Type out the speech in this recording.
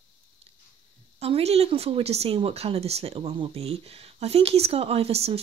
I'm really looking forward to seeing what colour this little one will be. I think he's got either some